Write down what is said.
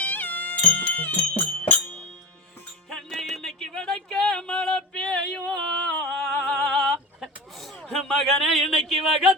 கண்ணை இன்னைக்கு வடக்க மழை பெய்யும், மகனே இன்னைக்கு வக.